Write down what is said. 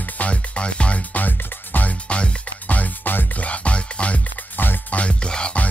I, I, I, I, I, I, I, I, I, I, I, I.